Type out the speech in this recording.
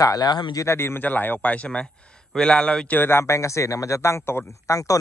สระแล้วให้มันยึดหน้าดินมันจะไหลออกไปใช่ไหมเวลาเราเจอตามแปลงเกษตรเนี่ยมันจะตั้งต้น